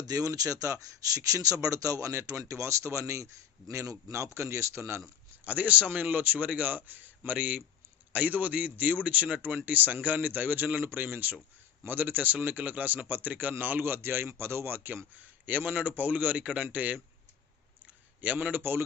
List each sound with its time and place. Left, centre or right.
0.1 s speech: right
5.5 s a man's voice: right
18.2 s a man's voice: centre